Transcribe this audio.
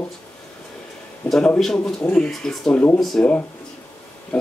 Und dann habe ich schon gewusst, oh, jetzt geht's da los, ja.